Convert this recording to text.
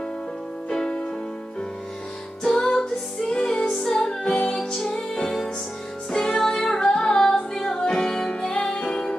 Though the season may change, still your love will remain.